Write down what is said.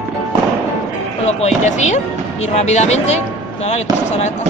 Os lo podéis decir y rápidamente, claro que tú estás ahora.